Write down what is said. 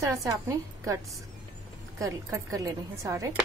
तरह से आपने कट कर लेने हैं सारे।